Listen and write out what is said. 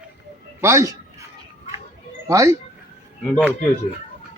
ভাই, ভাই। বল, কি হয়েছে?